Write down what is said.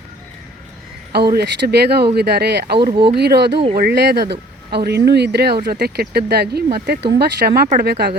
ಅವರು ಎಷ್ಟು ಬೇಗ ಹೋಗಿದ್ದಾರೆ. ಅವ್ರು ಹೋಗಿರೋದು ಒಳ್ಳೆಯದದು. ಅವ್ರು ಇನ್ನೂ ಇದ್ದರೆ ಅವ್ರ ಜೊತೆ ಕೆಟ್ಟದ್ದಾಗಿ ಮತ್ತು ತುಂಬ ಶ್ರಮ ಪಡಬೇಕಾಗತ್ತೆ.